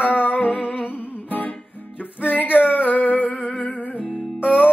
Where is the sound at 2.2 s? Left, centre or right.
Left.